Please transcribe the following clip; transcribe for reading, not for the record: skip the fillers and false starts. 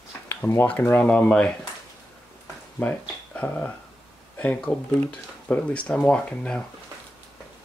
I'm walking around on my ankle boot, but at least I'm walking now.